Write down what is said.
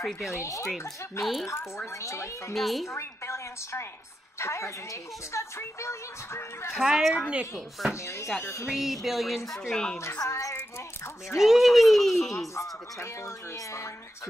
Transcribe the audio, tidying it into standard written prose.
3 billion streams. Me? The fourth joyful Me? 3 billion streams. The presentation. Got 3 billion streams. Tired Nichols got 3 billion streams. Tired Nichols. Mary and Joseph took Jesus to the temple in Jerusalem.